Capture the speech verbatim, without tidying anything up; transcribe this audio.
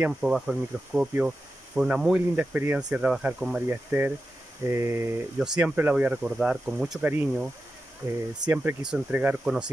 Tiempo bajo el microscopio. Fue una muy linda experiencia trabajar con María Esther. Eh, yo siempre la voy a recordar con mucho cariño. Eh, siempre quiso entregar conocimiento.